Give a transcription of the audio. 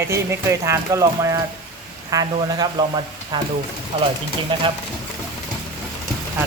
ที่ไม่เคยทานก็ลองมา ทานดูนะครับ ลองมาทานดูอร่อยจริง ๆ นะครับ